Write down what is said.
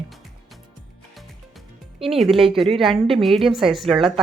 ഇനി ഇതിലേക്കൊരു 2 മീഡിയം സൈസിലുള്ള